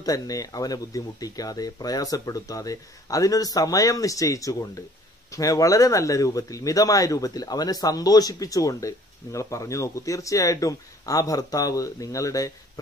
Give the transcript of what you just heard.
തന്നെ അവനെ ബുദ്ധിമുട്ടിക്കാതെ, പ്രയാസപ്പെടുത്താതെ, അതിനൊരു സമയം നിശ്ചയിച്ചുകൊണ്ട് വളരെ നല്ല രൂപത്തിൽ, മിതമായ രൂപത്തിൽ അവനെ സന്തോഷിപ്പിച്ചുകൊണ്ട് നിങ്ങൾ പറഞ്ഞു നോക്കൂ. തീർച്ചയായിട്ടും ആ ഭർത്താവ് നിങ്ങളുടെ